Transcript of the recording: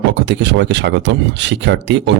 পক্ষ থেকে সবাইকে স্বাগতম। শিক্ষার্থী।